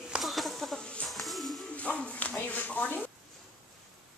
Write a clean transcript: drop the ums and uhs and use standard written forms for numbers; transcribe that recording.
Oh, are you recording?